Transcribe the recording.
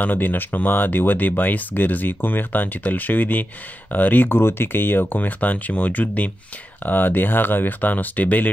د نشونما د ودې باعث ګرځي. کوم ویښتان چې تل شوي دي regrowth کوي، او کوم ویښتان چې موجود دي د هغه ویښتانو stability.